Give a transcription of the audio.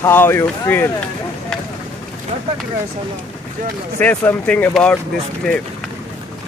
How you feel? Say something about this trip.